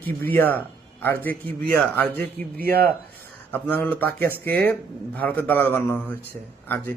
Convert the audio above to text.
Kibria, RJ Kibria, RJ Kibria আপনার হলো তাকে আজকে ভারতের দালাল বানানো হয়েছে। আর জে।